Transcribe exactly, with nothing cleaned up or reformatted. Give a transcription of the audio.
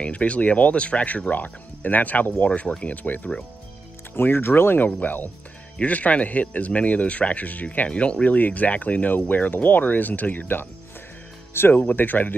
Basically, you have all this fractured rock, and that's how the water's working its way through. When you're drilling a well, you're just trying to hit as many of those fractures as you can. You don't really exactly know where the water is until you're done. So what they try to do